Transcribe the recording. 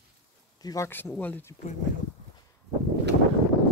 Die wachsen alle, die Bäume, ja.